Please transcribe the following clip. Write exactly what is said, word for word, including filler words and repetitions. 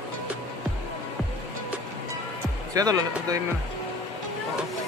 Siya tol, atuin mo na. Oo.